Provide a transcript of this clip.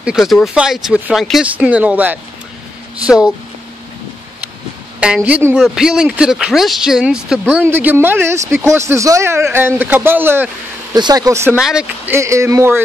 Because there were fights with Frankisten and all that. So, and Yidden were appealing to the Christians to burn the Gemaras because the Zohar and the Kabbalah, the psychosomatic, more